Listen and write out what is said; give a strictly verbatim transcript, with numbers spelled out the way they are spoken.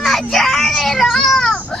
Turn it off!